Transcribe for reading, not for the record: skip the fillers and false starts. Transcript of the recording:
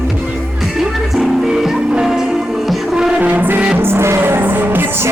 You wanna take me away? Wanna dance instead? Get you.